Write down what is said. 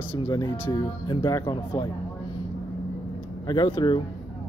Customs I need to, and back on a flight. I go through.